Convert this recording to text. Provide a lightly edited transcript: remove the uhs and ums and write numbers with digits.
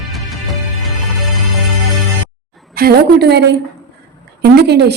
Hello കൂട്ടുകാരെ, എന്തൊക്കെയുണ്ട്?